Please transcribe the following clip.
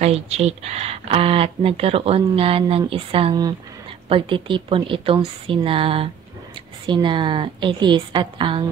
Kay Jake. At nagkaroon nga ng isang pagtitipon itong sina Elise at ang